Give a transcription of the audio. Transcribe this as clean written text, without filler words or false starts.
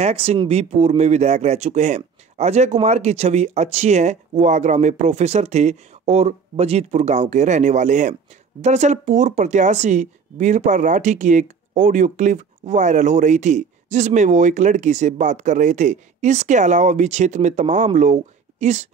महक सिंह भी पूर्व में विधायक रह चुके हैं। अजय कुमार की छवि अच्छी है, वो आगरा में प्रोफेसर थे और बजीतपुर गांव के रहने वाले हैं। दरअसल पूर्व प्रत्याशी वीरपाल राठी की एक audio clip viral हो रही थी, जिसमें वो एक लड़की से बात कर रहे थे। इसके अलावा भी क्षेत्र में तमाम लोग इस